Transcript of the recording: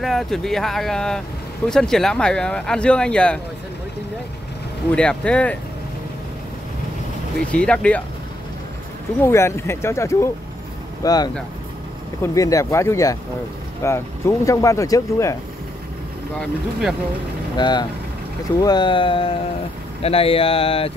Chuẩn bị hạ xuống sân triển lãm Hải An Dương anh nhỉ? Sân mới tinh đấy. Ui đẹp thế. Vị trí đắc địa. Chú Ngô Huyền cho chú. Vâng. Cái khuôn viên đẹp quá chú nhỉ? Ừ. Vâng, chú cũng trong ban tổ chức chú nhỉ? Rồi mình giúp việc thôi. Vâng. Cái chú lần này.